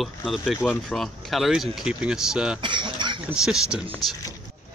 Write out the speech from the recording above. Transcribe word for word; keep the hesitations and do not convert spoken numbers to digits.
Another big one for our calories and keeping us uh, consistent.